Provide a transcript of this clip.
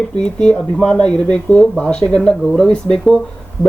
ಪ್ರೀತಿ, ಅಭಿಮಾನ ಇರಬೇಕು, ಭಾಷೆಗಳನ್ನ ಗೌರವಿಸಬೇಕು.